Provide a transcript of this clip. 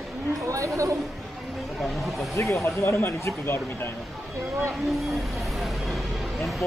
かわいそう。だからなんか授業始まる前に塾があるみたいな。やば。遠方。